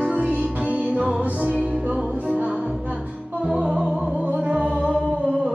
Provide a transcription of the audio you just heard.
息の白さが踊。